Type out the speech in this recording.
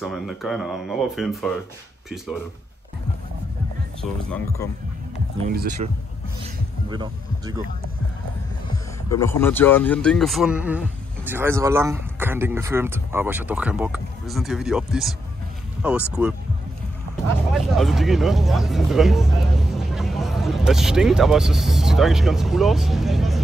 Am Ende, keine Ahnung, aber auf jeden Fall. Peace, Leute. So, wir sind angekommen. Hier in die Sichel. Wieder, Jigo. Wir haben nach 100 Jahren hier ein Ding gefunden. Die Reise war lang, kein Ding gefilmt, aber ich hatte auch keinen Bock. Wir sind hier wie die Optis. Aber ist cool. Also Digi, ne? Wir sind drin. Es stinkt, aber es sieht eigentlich ganz cool aus.